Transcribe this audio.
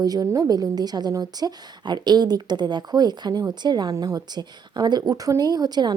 ওই জন্য বেলুন দিয়ে সাজানো হচ্ছে। আর এই দিকটাতে দেখো এখানে হচ্ছে রান্না হচ্ছে, আমাদের উঠোনেই হচ্ছে।